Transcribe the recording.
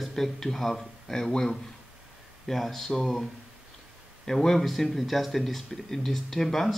Expect to have a wave. Yeah, so a wave is simply just a disturbance.